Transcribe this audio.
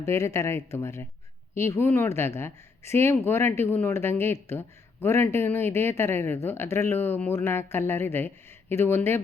ಬೇರೆ ಥರ ಇತ್ತು ಮಾರ್ರೆ. ಈ ಹೂ ನೋಡಿದಾಗ ಸೇಮ್ ಗೋರಂಟಿ ಹೂ ನೋಡ್ದಂಗೆ ಇತ್ತು. ಗೋರಂಟಿ ಹೂನು ಇದೇ ಥರ ಇರೋದು, ಅದರಲ್ಲೂ 3-4 ಕಲರ್ ಇದೆ. ಇದು ಒಂದೇ.